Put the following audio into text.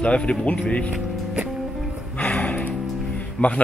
Schleife, dem Rundweg. Machen.